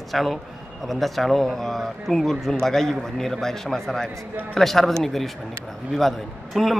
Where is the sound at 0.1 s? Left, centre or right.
Centre.